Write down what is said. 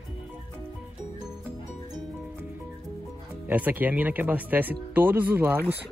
Essa aqui é a mina que abastece todos os lagos.